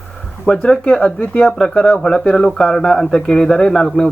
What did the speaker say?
ವಜ್ರಕ್ಕೆ ಅದ್ವಿತೀಯ ಪ್ರಖರ ಹೊಳಪಿರಲು ಕಾರಣ ಅಂತ ಕೇಳಿದರೆ ನಾಲ್ಕನೇ.